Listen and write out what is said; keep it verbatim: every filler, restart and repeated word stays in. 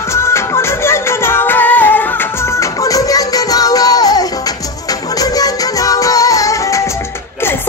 Onumya nnyo naawe, onumya nnyo naawe, onumya nnyo naawe.